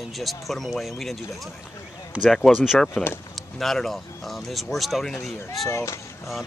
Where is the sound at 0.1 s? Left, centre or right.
Centre.